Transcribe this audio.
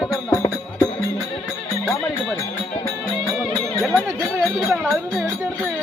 கோமாளிக்கு பாரு, எல்லாமே சில்லறை எடுத்துக்கிட்டாங்களா? அதுல இருந்து எடுத்து எடுத்து.